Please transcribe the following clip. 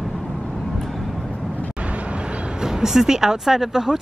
This is the outside of the hotel.